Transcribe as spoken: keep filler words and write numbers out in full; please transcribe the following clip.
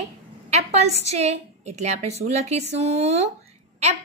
Apples છે, એટલે આપણે શું લખીશું?